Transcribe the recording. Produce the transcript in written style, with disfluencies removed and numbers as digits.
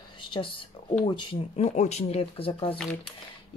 Сейчас очень, ну очень редко заказывают.